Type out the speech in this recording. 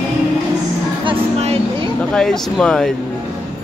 Naka-smile eh. Naka-smile.